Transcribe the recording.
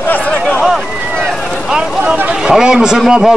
Halol musulmon.